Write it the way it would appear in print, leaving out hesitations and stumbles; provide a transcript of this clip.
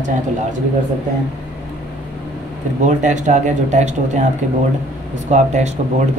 चाहें तो लार्ज भी कर सकते हैं। फिर बोल्ड टेक्स्ट आ गया, जो टेक्स्ट होते हैं आपके बोल्ड, इसको आप टेक्स्ट को बोल्ड।